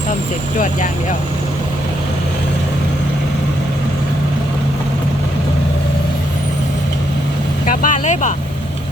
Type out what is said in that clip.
ซ่อมเสร็จจวดอย่างเดียว กลับบ้านเลยบ่?